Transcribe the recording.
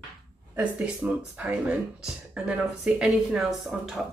as this month's payment, and then obviously anything else on top.